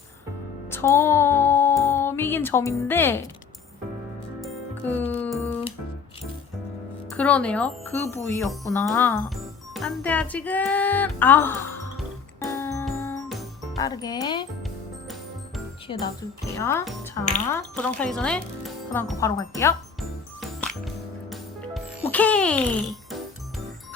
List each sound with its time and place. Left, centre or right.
0.7 s speech: centre
4.4 s music: centre
7.1 s speech: centre
11.9 s music: centre
13.7 s speech: centre
14.6 s music: centre
15.9 s speech: centre
17.3 s music: centre